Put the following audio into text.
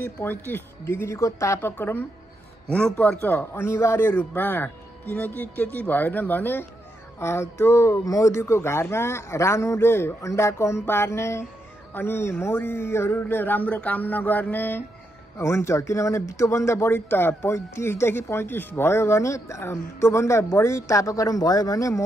35 डिग्रीको तापक्रम हुनुपर्छ अनिवार्य रूपमा, किनकि त्यति भएन भने त्यो मौरीको घारमा रानुले अन्डा कम पार्ने अनि मौरीहरूले राम्रो काम नगर्ने हुन्छ। किनभने त्योभन्दा बढी 30देखि 35 भयो भने, त्योभन्दा बढी तापक्रम भयो भने।